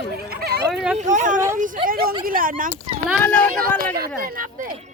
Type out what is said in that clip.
রঙ্গিলা না। না না, ওটা ভালো লাগবে না।